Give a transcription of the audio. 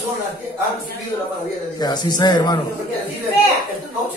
Personas que han recibido la maravilla de Dios. Que así sea, hermano. Esta noche.